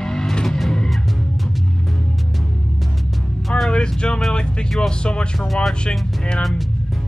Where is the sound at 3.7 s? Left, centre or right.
Left.